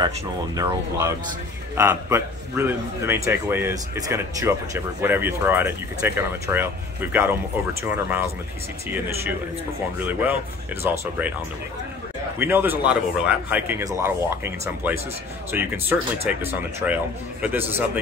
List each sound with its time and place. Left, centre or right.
0.6 s speech: centre
10.8 s speech: centre
12.4 s speech: centre